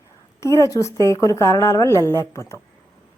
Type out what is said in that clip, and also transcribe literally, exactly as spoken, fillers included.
తీరా చూస్తే కొన్ని కారణాల వల్ల వెళ్ళలేకపోతాం.